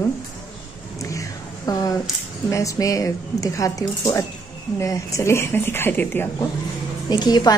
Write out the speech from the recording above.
मैं इसमें दिखाती हूँ, चलिए मैं दिखाई देती हूँ आपको। देखिए ये।